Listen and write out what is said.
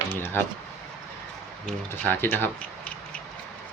นี่นะครับ ดูจะสาธิตนะครับ